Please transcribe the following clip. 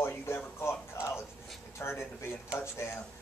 You've ever caught in college. It turned into being a touchdown.